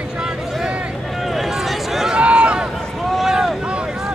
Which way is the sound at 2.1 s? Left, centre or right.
Right.